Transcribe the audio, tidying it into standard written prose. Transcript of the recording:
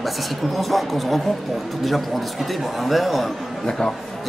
Bah, ça serait cool qu'on se voit, qu'on se rencontre, déjà pour en discuter, boire un verre. D'accord.